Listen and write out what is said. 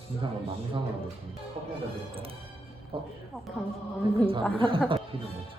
증상은 망상어라고 해서 커피 한잔 드릴까요? 감사합니다. 감사합니다. 피는 못.